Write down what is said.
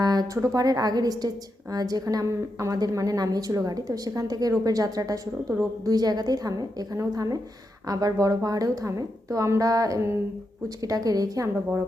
ছোটো পাহাড়ের আগের স্টেজ যেখানে আমাদের মানে নামিয়েছিল গাড়ি, তো সেখান থেকে রোপের যাত্রাটা শুরু। তো রোপ দুই জায়গাতেই থামে, এখানেও থামে, আবার বড় পাহাড়েও থামে। তো আমরা পুচকিটাকে রেখে আমরা বড়।